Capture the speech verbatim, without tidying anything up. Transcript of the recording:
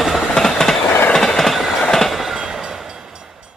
(no speech)